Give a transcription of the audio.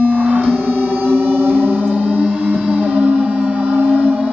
(no speech)